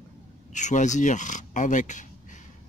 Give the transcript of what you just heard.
Choisir avec.